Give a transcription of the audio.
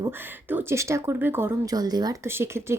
তো চেষ্টা করবে গরম জল দেওয়ার। তো সেক্ষেত্রে।